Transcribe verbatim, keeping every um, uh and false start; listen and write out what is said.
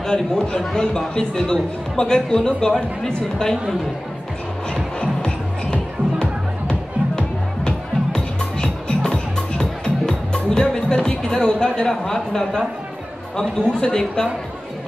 Remote control वापस दे दो, मगर कोनो गॉड हमारी सुनता ही नहीं है। पूजा मित्तल जी किधर होता, जरा हाथ हिलाता, हम दूर से देखता।